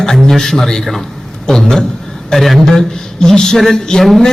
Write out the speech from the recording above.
അന്വേഷണം അറിയിക്കണം. ഒന്ന്. രണ്ട്, ഈശ്വരൻ എങ്ങനെ